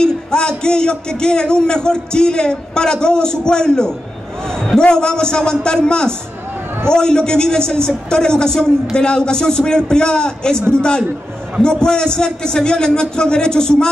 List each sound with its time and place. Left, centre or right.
0.0 s a man's voice: centre